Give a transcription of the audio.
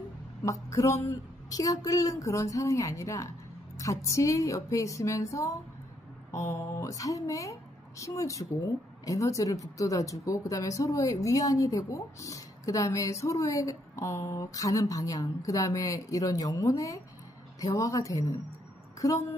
막 그런 피가 끓는 그런 사랑이 아니라 같이 옆에 있으면서 삶에 힘을 주고 에너지를 북돋아주고 그 다음에 서로의 위안이 되고 그 다음에 서로의 가는 방향, 그 다음에 이런 영혼의 대화가 되는 그런.